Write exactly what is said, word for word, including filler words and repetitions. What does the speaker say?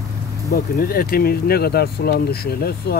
Bakınız etimiz ne kadar sulandı şöyle. Su.